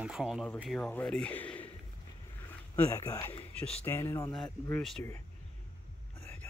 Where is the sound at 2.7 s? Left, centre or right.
Centre.